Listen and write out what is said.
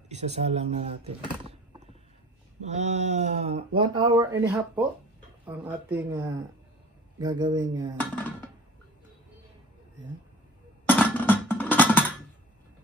Isasalang na natin. 1 hour and a half po ang ating gagawing ayan.